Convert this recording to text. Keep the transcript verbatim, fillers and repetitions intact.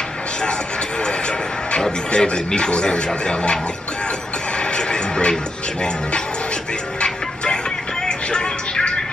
That'd be crazy if Nico hair got that long. Them braids long.